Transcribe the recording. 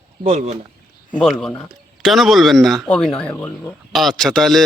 বলবো না। বলবো না। কেন বলবেন না? অভিনয়ে বলবো। আচ্ছা, তাহলে।